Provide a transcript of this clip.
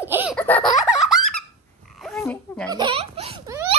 Nhảy.